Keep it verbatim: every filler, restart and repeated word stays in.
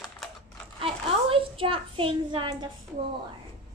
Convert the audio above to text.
I always drop things on the floor.